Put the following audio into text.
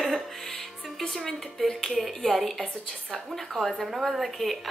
Semplicemente perché ieri è successa una cosa che